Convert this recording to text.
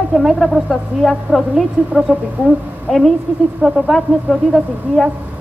Και μέτρα προστασίας, προσλήψεις προσωπικού, ενίσχυση της πρωτοβάθμιας φροντίδας υγείας.